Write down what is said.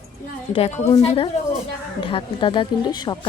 দেখো বন্ধুরা, ঢাক দাদা কিন্তু সকাল।